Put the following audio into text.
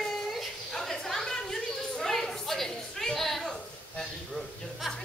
Okay, so Amran, you need to straight. Okay. Straight and road. Road, yeah.